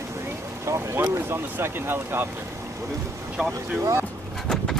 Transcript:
Chalk 2 is on the second helicopter. What is it? Chalk 2.